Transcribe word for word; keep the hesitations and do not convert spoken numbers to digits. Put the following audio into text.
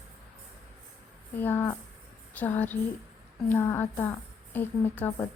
या चारहींना आता एकमेकांबद्दल.